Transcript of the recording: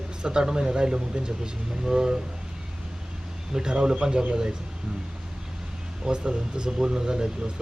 7-8 महिने राहिलो मग त्यांच्यापाशी. मग मी ठरवलं पंजाबला जायचं. वस्ताद तसं बोलणं झालं की वस्ताद.